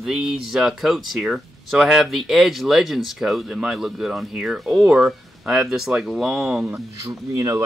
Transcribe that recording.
These coats here. So I have the Edge Legends coat that might look good on here, or I have this like long,